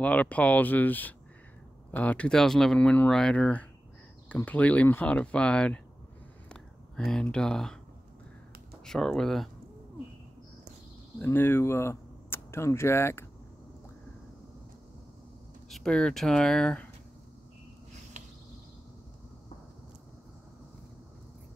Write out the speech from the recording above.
A lot of pauses. 2011 Windrider, completely modified, and start with the new tongue jack, spare tire.